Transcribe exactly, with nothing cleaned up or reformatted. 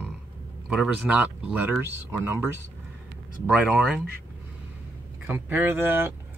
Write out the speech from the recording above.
Whatever's not letters or numbers, it's bright orange. Compare that.